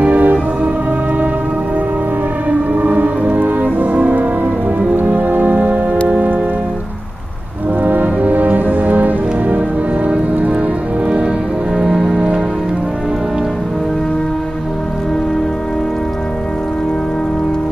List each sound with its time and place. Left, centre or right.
0.0 s music: right
2.8 s music: right
4.9 s music: right
7.8 s music: right
11.7 s music: centre